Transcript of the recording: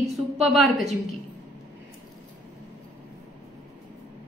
சூப்பராக இருக்கு ஜிம்கி.